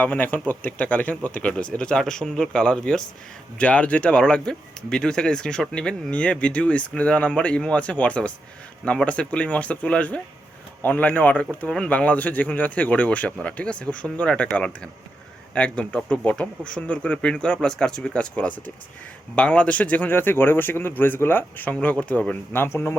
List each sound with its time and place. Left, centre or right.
0.0 s speech: left
22.5 s a man's voice: left